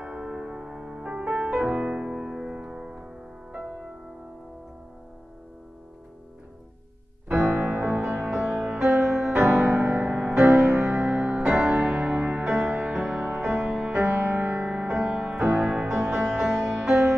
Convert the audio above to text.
(no speech)